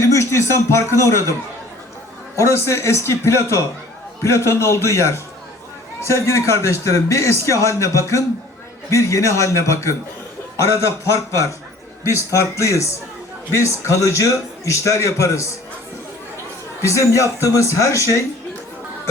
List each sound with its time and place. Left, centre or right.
0.0 s a man's voice: left
16.8 s a man's voice: left